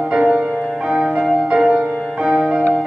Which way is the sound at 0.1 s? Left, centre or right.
Right.